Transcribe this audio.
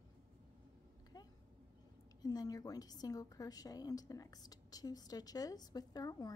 Okay, and then you're going to single crochet into the next 2 stitches with our